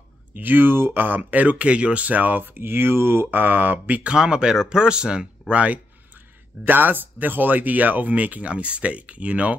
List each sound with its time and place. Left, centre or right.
0.4 s speech: right
4.1 s speech: centre
6.6 s speech: right